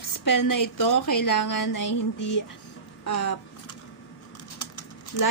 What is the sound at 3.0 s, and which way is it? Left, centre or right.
Speech, left.